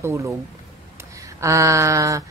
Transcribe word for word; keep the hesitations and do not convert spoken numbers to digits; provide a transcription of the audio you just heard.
Tulog. Ah... Uh,